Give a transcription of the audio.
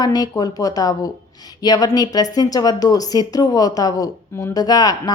కోల్పోతావు. ఎవరిని ప్రశ్నించవద్దు, శత్రువు అవుతావు. ముందుగా.